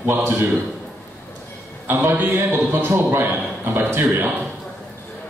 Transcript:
What to do. And by being able to control Brian and bacteria,